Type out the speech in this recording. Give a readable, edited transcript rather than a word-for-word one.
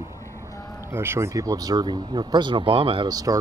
Showing people observing. You know, President Obama had a star.